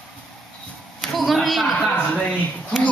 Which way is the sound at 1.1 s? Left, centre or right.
Centre.